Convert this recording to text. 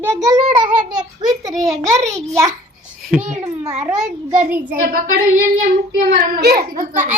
બે ગલોડા હે ને એક કૂતરી હે, ગરી ગયા નીણમાં, રોજ ગરી જાય. પકડ્યું અહીંયા મુક્તિ અમારે હમણાં. પપ્પા.